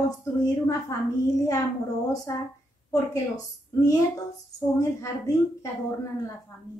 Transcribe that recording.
Construir una familia amorosa, porque los nietos son el jardín que adornan la familia.